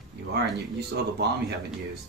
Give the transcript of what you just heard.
You are, and you still have a bomb you haven't used.